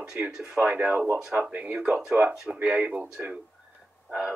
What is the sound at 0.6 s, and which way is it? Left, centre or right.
Speech, right.